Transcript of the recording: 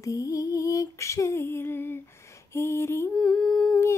ദീക്ഷയിൽ എരിഞ്ഞ.